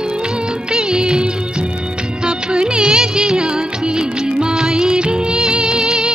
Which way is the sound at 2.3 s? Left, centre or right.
Right.